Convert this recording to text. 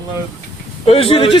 Özgür iki.